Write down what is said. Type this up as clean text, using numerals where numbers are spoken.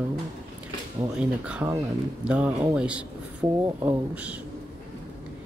Or in a column, there are always four O's.